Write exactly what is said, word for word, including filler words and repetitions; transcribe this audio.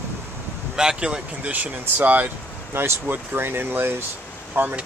Immaculate condition inside, nice wood grain inlays, Harman.